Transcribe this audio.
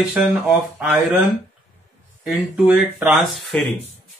Of iron into a transferrin.